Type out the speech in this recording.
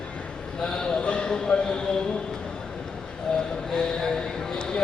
ನಾನು ಅಲಂಪುರ ಪಾಟೀಲ್ ಇರ್ಬೋದು, ಮತ್ತು ಕೆ.